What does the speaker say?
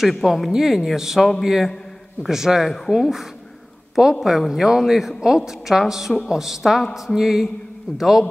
Przypomnienie sobie grzechów popełnionych od czasu ostatniej.